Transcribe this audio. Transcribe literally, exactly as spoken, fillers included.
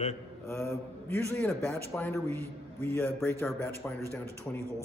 Uh, usually in a batch binder, we, we uh, break our batch binders down to twenty hole.